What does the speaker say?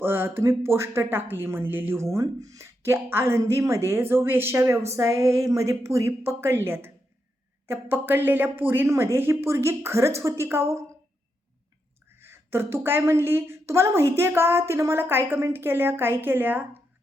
तुम्ही पोस्ट टाकली म्हणले लिहून की आळंदीमध्ये जो वेश्या व्यवसायामध्ये पुरी पकडल्यात, त्या पकडलेल्या पुरींमध्ये ही पोरगी खरंच होती का हो? तर तू काय म्हणली, तुम्हाला माहिती आहे का तिनं मला काय कमेंट केल्या, काय केल्या?